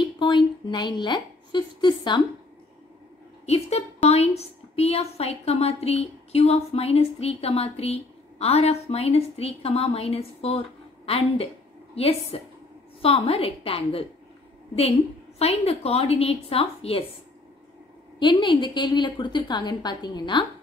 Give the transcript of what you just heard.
3.9ல fifth sum. If the points P of 5, 3, Q of minus 3, 3, R of minus 3, minus 4 and S form a rectangle, then find the coordinates of S. என்ன இந்த கேள்வியில கொடுத்திருக்காங்கன்னு பாத்தீங்கன்னா,